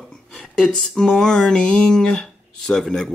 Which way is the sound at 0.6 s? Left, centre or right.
Centre.